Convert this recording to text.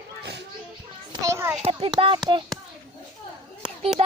Happy birthday. Happy.